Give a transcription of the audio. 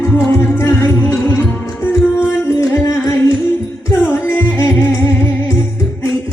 พอใจ ตลอดเหงื่อไหล ก็แล ไอ้